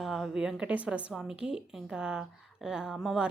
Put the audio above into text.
వెంకటేశ్వర స్వామికి ఇంకా అమ్మవారి.